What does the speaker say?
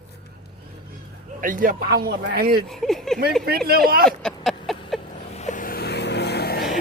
ไอ้เหี้ยปลาหมดแรงอีก ไม่ฟิตเลยวะ